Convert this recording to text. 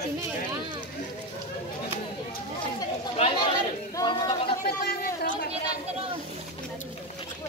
Sini.